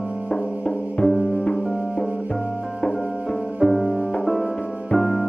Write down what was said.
(no speech)